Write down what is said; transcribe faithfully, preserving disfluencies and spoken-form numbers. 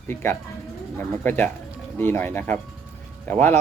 พิกัดมันก็จะดีหน่อยนะครับ แต่ว่าเรา